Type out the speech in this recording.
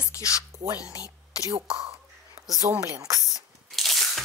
Школьный трюк. Зомлинкс.